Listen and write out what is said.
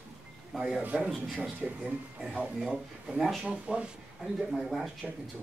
My veterans insurance kicked in and helped me out. The National Flood, I didn't get my last check until